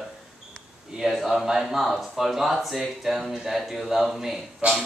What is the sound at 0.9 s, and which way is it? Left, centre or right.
Speech, centre.